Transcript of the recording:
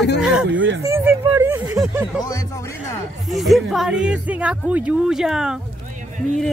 Sí se parecen. No, es sobrina. Sí se parecen a Cuyuya. Mire.